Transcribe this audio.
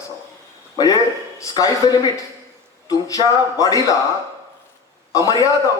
म्हणजे sky is the limit. तुमच्या वाढीला अमर्याद.